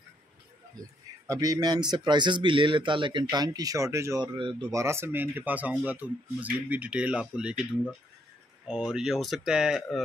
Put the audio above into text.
अभी मैं इनसे प्राइसेस भी ले लेता, लेकिन टाइम की शॉर्टेज और दोबारा से मैं इनके पास आऊँगा तो मज़ीद भी डिटेल आपको लेके दूँगा। और ये हो सकता है।